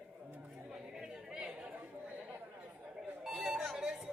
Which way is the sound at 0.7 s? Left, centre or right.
Centre.